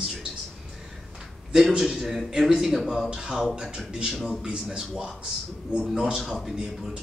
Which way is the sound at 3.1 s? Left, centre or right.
Centre.